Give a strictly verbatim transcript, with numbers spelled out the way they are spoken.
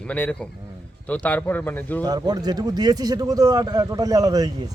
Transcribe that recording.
মানে এরকম। তো তারপর মানে জোর- তারপর যেটুকু দিয়েছি সেটুকু তো টোটালি আলাদা হয়ে গিয়েছে।